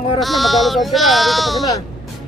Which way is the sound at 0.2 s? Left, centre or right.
Centre.